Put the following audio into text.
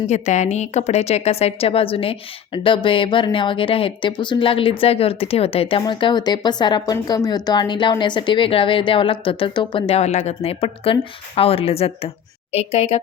घेत आहे आणि कपड्याच्या एका साईडच्या बाजूने डबे, बरण्या वगैरे आहेत ते पुसून लागलीच जागेवरती ठेवत आहे. त्यामुळे काय होते, पसारा पण कमी होतो आणि लावण्यासाठी वेगळा वेळ द्यावा लागतो तर तो पण द्यावा लागत नाही, पटकन आवरलं जातं. एका एका.